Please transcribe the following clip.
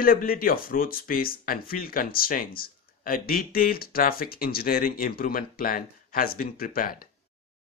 Availability of road space and field constraints, a detailed traffic engineering improvement plan has been prepared.